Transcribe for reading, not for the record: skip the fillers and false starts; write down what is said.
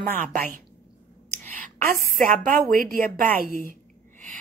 Ma aban. Asɛ aba wei deɛ baa yi.